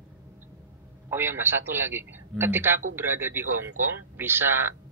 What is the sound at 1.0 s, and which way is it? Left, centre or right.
A man's voice, right.